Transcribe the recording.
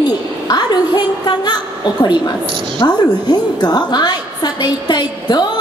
にある変化が起こります。ある変化？はい、さて一体ど